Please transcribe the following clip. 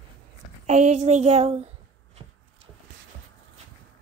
I usually go.